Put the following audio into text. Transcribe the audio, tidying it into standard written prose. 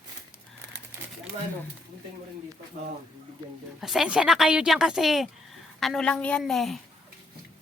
Yaman, oh. Puntahin mo rin dito para bigyan din. Pasensya na kayo dyan kasi ano lang yan eh.